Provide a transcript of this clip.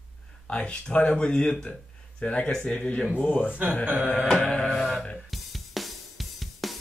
A história é bonita. Será que a cerveja é boa?